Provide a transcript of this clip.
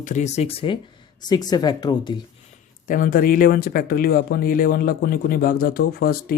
3, 6 हे सिक्सचे फॅक्टर होतील. त्यानंतर 11चे फॅक्टर लिहू आपण. 11ला कोणी कोणी भाग जातो? फर्स्ट.